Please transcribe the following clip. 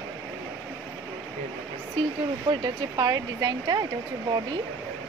সিল্কের উপর। এটা হচ্ছে পাড়ের ডিজাইনটা, এটা হচ্ছে বডি।